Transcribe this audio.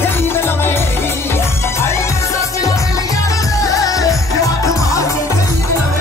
خرید لویں گی۔ آئی سچ۔